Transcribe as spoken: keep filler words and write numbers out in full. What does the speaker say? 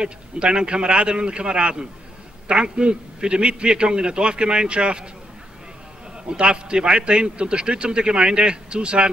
Und deinen Kameradinnen und Kameraden danken für die Mitwirkung in der Dorfgemeinschaft und darf dir weiterhin die Unterstützung der Gemeinde zusagen.